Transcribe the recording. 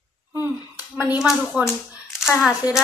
มันดีมากทุกคน ใครหาซื้อได้